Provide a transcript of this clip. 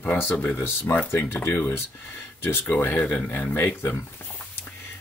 Possibly the smart thing to do is just go ahead and make them.